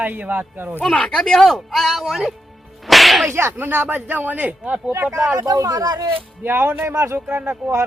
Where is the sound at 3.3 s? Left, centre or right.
Right.